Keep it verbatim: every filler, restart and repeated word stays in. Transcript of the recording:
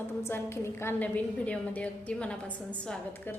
तुमचं आणखीन एका नवीन व्हिडिओमध्ये अगदी मनापासून स्वागत करते.